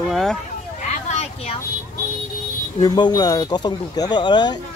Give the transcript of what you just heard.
Mà. Chả có ai kéo. Người Mông là có phong tục kéo vợ đấy.